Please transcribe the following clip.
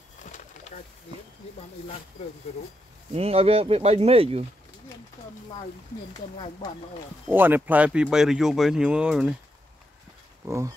កាច់នេះបានអីឡើងព្រឹងទៅរូប ឲ្យវាបែកមេឃ វាមិនទាន់ឡើងគ្នាមិនទាន់ឡើងបានល្អ អូអានេះផ្លែពី3រយងទៅនេះមើលនេះ។